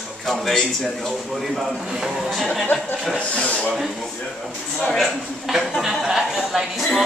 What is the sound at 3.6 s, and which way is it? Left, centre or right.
A man's voice, centre.